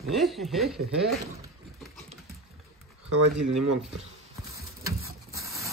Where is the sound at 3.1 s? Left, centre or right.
Right.